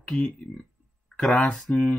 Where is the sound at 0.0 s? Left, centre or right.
Centre.